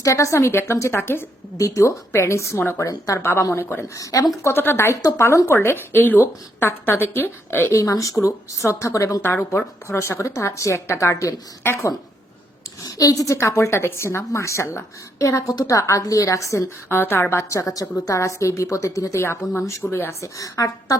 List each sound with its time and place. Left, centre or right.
0.0 s a woman's voice: left
1.5 s a woman's voice: left
3.9 s speech: left
4.4 s a woman's voice: left
5.5 s a woman's voice: left
7.7 s a woman's voice: left
11.6 s a woman's voice: left
12.8 s a woman's voice: left
16.9 s a woman's voice: left
19.2 s a woman's voice: left